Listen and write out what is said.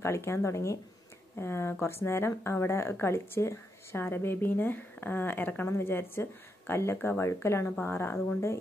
കളിക്കാൻ തുടങ്ങി. കുറച്ച് നേരം അവിടെ കളിച്ച് ഷാര ബേബീനെ ഇറക്കണം എന്ന് വിചാരിച്ച് കല്ലൊക്കെ വഴുക്കലാണ് പാറ, അതുകൊണ്ട്.